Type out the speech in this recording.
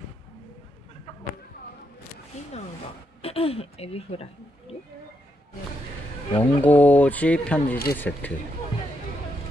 ディナーはエビフライ。 원고지 편지지 세트.